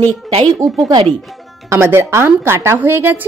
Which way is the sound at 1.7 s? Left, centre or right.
Right.